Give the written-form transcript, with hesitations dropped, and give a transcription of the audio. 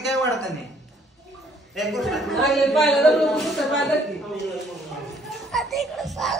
काय वाढत नाही एक गोष्ट. पाहिलं. आता इकडं.